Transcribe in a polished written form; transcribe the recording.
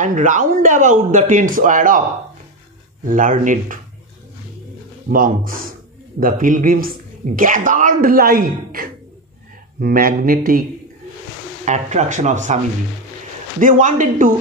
And round about the tents were of learned monks. The pilgrims gathered like magnetic attraction of Swamiji. They wanted to